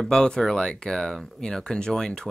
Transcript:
Both are like, you know, conjoined twins.